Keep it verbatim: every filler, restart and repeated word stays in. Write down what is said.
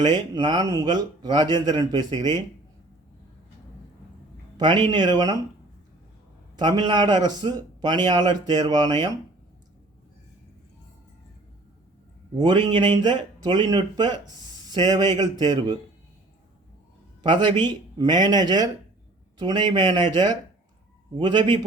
நான் உங்கள் ராஜேந்திரன் பேசுகிறேன். பணி நிறுவனம் தமிழ்நாடு அரசு பணியாளர் தேர்வாணையம், ஒருங்கிணைந்த தொழில்நுட்ப சேவைகள் தேர்வு. பதவி மேனேஜர், துணை மேனேஜர், உதவி.